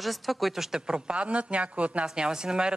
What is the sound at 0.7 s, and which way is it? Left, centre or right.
Speech, centre.